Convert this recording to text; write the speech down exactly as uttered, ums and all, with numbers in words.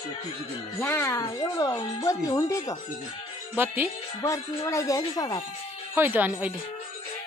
यहाँ एउटा बत्ती हुन्थ्यो त। बत्ती? बत्ती उडाइदियो कि सदा त। खोइ त अनि अहिले।